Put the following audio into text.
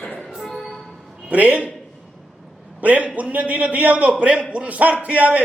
પ્રેમ પુણ્યથી નથી આવતો, પ્રેમ પુરુષાર્થથી આવે.